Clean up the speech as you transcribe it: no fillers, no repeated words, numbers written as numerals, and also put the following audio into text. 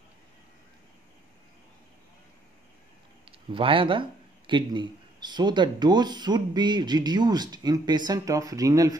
Via the kidney. So the dose should be reduced in patient of renal